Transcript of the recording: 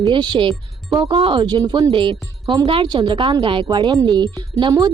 वीर शेख, पोका अर्जुन फुंदे, होमगार्ड चंद्रकांत गायकवाड यांनी नमूद.